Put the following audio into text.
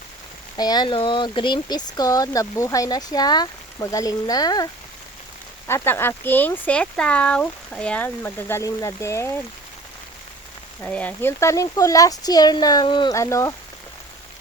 Ayan o, green peas ko, nabuhay na siya. Magaling na. At ang aking setaw, ayan, magagaling na din. Ayan, yung tanim ko last year ng ano,